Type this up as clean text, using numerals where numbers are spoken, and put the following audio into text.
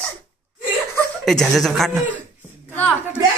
ए झ्याप झ्याप काट्न। ल।